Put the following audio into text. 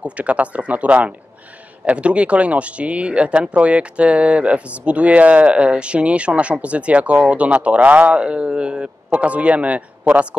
Czy katastrof naturalnych. W drugiej kolejności ten projekt zbuduje silniejszą naszą pozycję jako donatora. Pokazujemy po raz